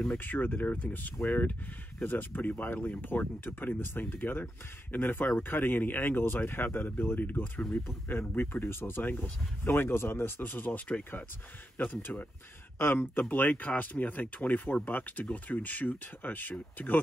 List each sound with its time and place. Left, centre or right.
0.2 s speech: left